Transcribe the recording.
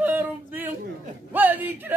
Rebbi. Wa dik.